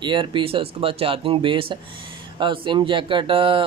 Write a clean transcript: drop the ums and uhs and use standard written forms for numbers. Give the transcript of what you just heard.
Year piece है, उसके बाद चार्जिंग बेस है, सिम जैकेट।